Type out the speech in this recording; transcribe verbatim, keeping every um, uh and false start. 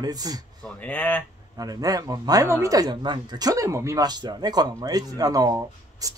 れず。そうね。あれね、もう前も見たじゃん。なんか去年も見ましたよね、この前、うんあの、